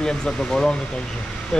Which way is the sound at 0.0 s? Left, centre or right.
Centre.